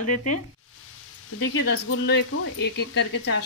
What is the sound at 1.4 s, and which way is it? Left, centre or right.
Speech, left.